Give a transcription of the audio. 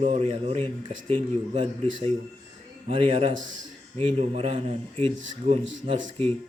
Gloria, Lorraine Castillo, God bless sa'yo. Maria Ras, Milo Maranan, Eds Guns, Narski.